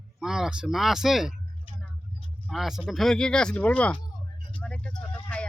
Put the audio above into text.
মা রাখছে। মা আছে? না। আচ্ছা, তোমার ফ্যামিলি কে কে আছে একটু বলবা? আমার একটা ছোট ভাই।